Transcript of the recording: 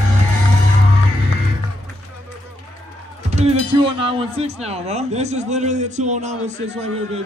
Really the 20916 now, bro. This is literally the 20916 right here, baby.